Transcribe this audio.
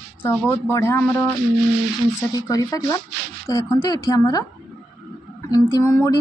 ତ ବହୁତ ବଢ଼ିଆ ଆମର ଜିନିଷଟି କରିପାରିବା। ତ ଦେଖନ୍ତୁ, ଏଠି ଆମର ଏମିତି ମୁଁ ମୋଡ଼ି।